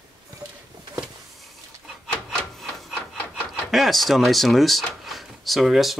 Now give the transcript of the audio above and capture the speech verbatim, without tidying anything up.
Yeah, it's still nice and loose. So I guess